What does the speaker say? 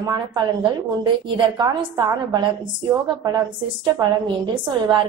பலன்கள் உண்டு. இதற்கான ஸ்தான பலம், யோக பலம், சிஷ்ட பலம் என்று சொல்வார்கள்.